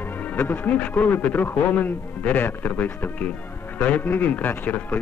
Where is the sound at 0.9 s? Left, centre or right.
Left.